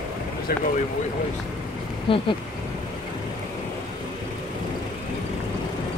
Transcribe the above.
Dat is ook wel weer mooi geweest.